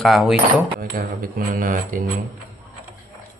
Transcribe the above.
Kahoy to. Okay, kakabit muna natin yung